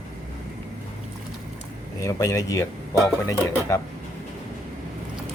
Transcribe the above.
เทลงไปในเหยือกกรองไปในเหยือกนะครับ